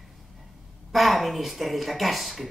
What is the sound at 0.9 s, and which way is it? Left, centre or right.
Speech, centre.